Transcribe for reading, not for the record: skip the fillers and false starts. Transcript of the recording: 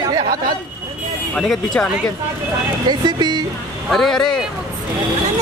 अनिकेत पीछे, अनिकेत। ACP। अरे अरे।